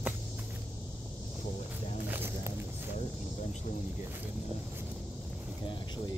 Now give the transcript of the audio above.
Pull it down at the ground to start, and eventually when you get good enough, you can actually